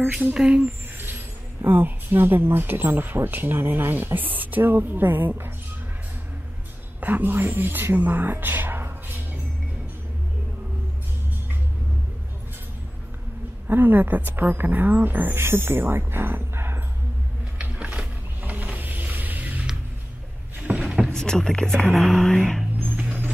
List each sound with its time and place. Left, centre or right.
0.1 s speech: centre
1.7 s speech: right
7.0 s speech: right
13.7 s speech: right
17.6 s vehicle: right
20.8 s rowboat: centre
21.1 s speech: centre
21.9 s whispering: centre
22.9 s vehicle: right